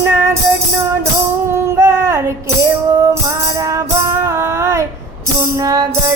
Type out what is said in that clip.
જૂનાગઢનો ડુંગર કેવો મારા ભાઈ, જૂનાગઢ.